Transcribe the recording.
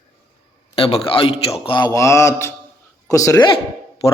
हे बघ, आईच्या गावात कसं रे.